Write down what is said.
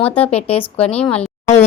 మూత పెట్టేసుకొని మళ్ళీ 5